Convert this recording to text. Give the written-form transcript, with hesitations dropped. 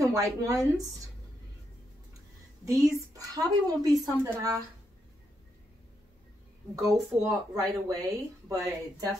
And white ones. These probably won't be some that I go for right away, but definitely.